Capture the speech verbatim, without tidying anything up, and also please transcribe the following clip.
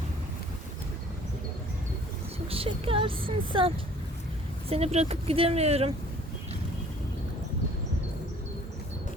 Çok şekersin sen. Seni bırakıp gidemiyorum.